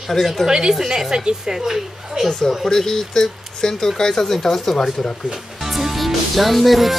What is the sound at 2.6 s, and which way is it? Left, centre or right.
Speech, centre.